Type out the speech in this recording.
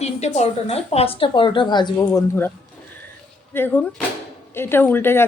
3টে পরোটা নয়, 5টা পরোটা ভাজবো বন্ধুরা। দেখুন এটা উল্টে গেছে।